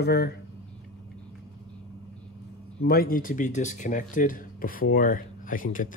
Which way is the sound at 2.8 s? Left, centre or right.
Left.